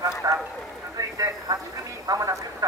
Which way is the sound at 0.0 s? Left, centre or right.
Right.